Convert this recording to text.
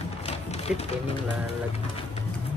Tiết kiệm nhân lực.